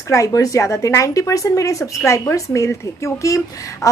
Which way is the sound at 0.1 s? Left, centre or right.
Left.